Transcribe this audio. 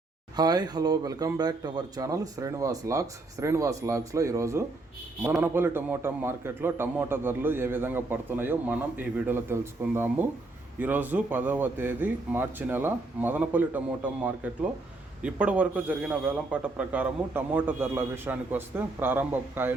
Hi, hello, welcome back to our channel Srinivas vlogs. Srinivas లాక్స్లో ఈరోజు Madanapalle tomato మార్కెట్లో tomato ధరలు ఏ విధంగా పడుతున్నాయో మనం ఈ వీడియోలో తెలుసుకుందాము. ఈరోజు 10వ తేదీ మార్చి నెల. మదనపల్లి టమోటా మార్కెట్లో ఇప్పటి వరకు జరిగిన వేలంపాట ప్రకారము టమోటా ధరల విషయానికి వస్తే ప్రారంభ కాయలు.